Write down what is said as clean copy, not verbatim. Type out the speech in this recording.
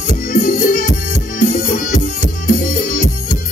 (no speech)